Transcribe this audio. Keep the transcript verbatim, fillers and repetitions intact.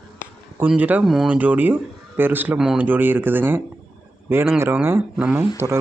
குஞ்சில் மூணு ஜோடியும் பெருசில் மூணு ஜோடி இருக்குதுங்க. வேணுங்கிறவங்க நம்ம தொடர்பு.